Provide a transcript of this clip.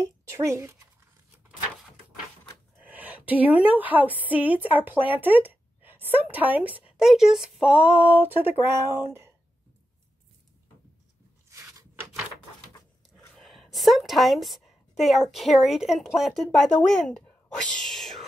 Tree. Do you know how seeds are planted? Sometimes they just fall to the ground. Sometimes they are carried and planted by the wind. Whoosh.